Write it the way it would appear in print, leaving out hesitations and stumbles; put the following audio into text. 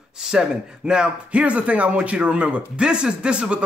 7. Now, here's the thing I want you to remember. This is what the